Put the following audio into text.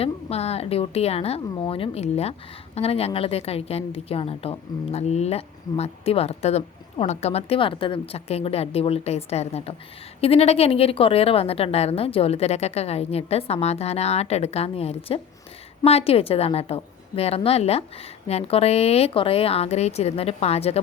ഡ്യൂട്ടിയാണ്, മോനും ഇല്ല. അങ്ങനെ ഞങ്ങളിത് കഴിക്കാനിരിക്കുകയാണ് കേട്ടോ. നല്ല മത്തി വറുത്തതും ഉണക്കമത്തി വറുത്തതും ചക്കയും കൂടി അടിപൊളി ടേസ്റ്റായിരുന്നു കേട്ടോ. ഇതിനിടയ്ക്ക് എനിക്കൊരു കൊറിയർ വന്നിട്ടുണ്ടായിരുന്നു. ജോലി തിരക്കൊക്കെ കഴിഞ്ഞിട്ട് സമാധാനമായിട്ട് എടുക്കാമെന്ന് വിചാരിച്ച് മാറ്റി വെച്ചതാണ് കേട്ടോ. വേറൊന്നുമല്ല, ഞാൻ കുറേ കുറേ ആഗ്രഹിച്ചിരുന്നൊരു പാചക.